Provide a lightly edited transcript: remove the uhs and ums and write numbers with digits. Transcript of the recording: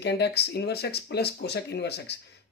Secant x inverse x plus cosec inverse x.